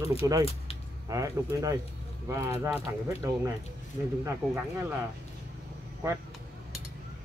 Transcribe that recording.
Nó đục từ đây. Đấy, đục lên đây và ra thẳng cái vết đầu này, nên chúng ta cố gắng là quét.